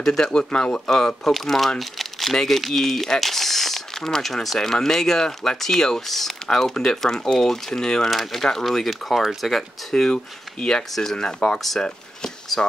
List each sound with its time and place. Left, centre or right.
0.0 s speech: centre
0.8 s speech: centre
1.8 s crumpling: centre
2.3 s speech: centre
8.1 s speech: centre
9.2 s speech: centre
9.5 s speech: centre
12.5 s speech: centre